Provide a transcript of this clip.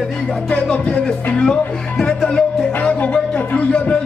Diga que no tiene estilo, neta lo que hago, güey, que fluyo en el